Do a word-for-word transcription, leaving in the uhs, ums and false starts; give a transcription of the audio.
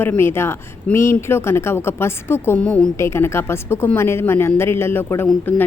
మీద మీ ఇంట్లో కనుక ఒక పసుపు కొమ్ము ఉంటే కనుక, పసుపు కొమ్ము అనేది మన అందరి ఇళ్లలో కూడా ఉంటుందండి.